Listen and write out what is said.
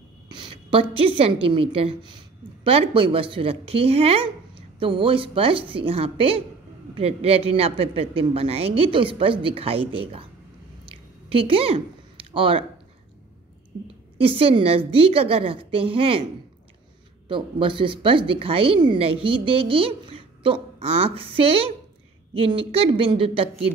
25 centimetre पर कोई वस्तु रखी है तो वो स्पष्ट यहाँ पे रेटिना पे प्रतिबिंब बनाएगी तो स्पष्ट दिखाई देगा, ठीक है। और इससे नज़दीक अगर रखते हैं तो वस्तु स्पष्ट दिखाई नहीं देगी। तो आँख से ये निकट बिंदु तक की।